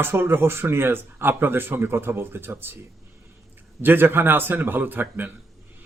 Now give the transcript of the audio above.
আসল রহস্য নিয়ে আপনাদের সঙ্গে কথা বলতে চাচ্ছি। যে যেখানে আছেন ভালো থাকবেন।